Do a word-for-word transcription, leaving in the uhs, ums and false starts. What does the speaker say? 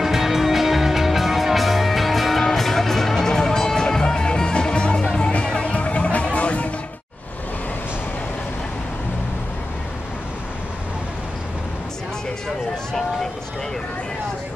Successful soccer Australia in the past.